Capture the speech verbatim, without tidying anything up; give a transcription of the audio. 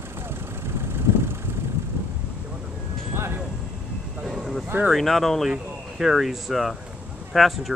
And the ferry not only carries uh, passengers.